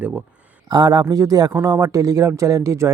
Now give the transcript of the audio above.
দেবো। আর আপনি যদি এখনও আমার টেলিগ্রাম চ্যানেলটি জয়েন